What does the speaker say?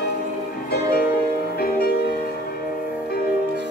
(no speech)